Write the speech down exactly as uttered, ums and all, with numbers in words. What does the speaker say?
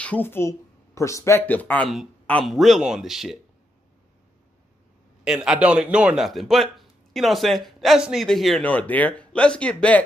Truthful perspective. I'm I'm real on this shit. And I don't ignore nothing. But, you know what I'm saying? That's neither here nor there. Let's get back.